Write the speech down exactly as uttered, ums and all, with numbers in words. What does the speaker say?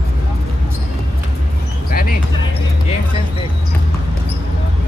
नहीं, game sense देख।